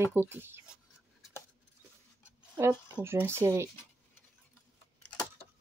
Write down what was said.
Les côtés. Hop, je vais insérer.